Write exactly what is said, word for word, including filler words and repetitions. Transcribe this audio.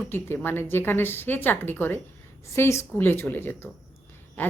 ডিউটিতে, মানে যেখানে সে চাকরি করে সেই স্কুলে চলে যেত।